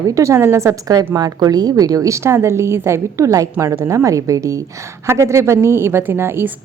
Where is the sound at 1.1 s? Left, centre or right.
Right.